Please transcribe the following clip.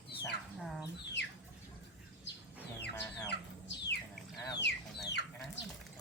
ที่สาม สาม ยังมาเห่าขนาดอ้าวใครมาอ้าว